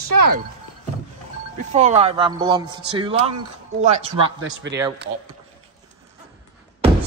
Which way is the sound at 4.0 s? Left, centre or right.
Right.